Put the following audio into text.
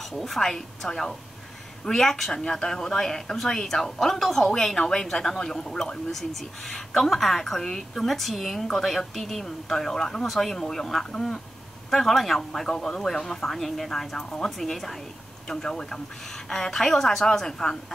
好快就有 reaction 嘅對好多嘢，咁所以就我諗都好嘅，in a way 唔使等我用好耐咁樣先知。咁佢用一次已經覺得有啲啲唔對路啦，咁我所以冇用啦。咁即係可能又唔係個個都會有咁嘅反應嘅，但係就我自己就係用咗會咁。睇過晒所有成分。